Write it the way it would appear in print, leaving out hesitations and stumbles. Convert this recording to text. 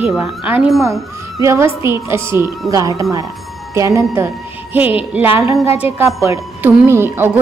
ठेवा आणि मग व्यवस्थित अशी गाठ मारा. त्यानंतर हे लाल रंगाचे कापड तुम्ही.